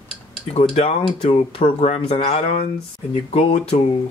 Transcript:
You go down to programs and add-ons, and you go to